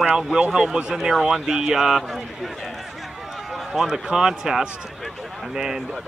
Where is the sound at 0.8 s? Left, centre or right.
Right.